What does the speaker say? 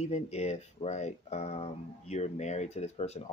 Even if, right, you're married to this person.